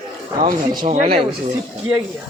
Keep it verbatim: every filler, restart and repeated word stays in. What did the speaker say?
আমার সময় নাই। सिप किया गया।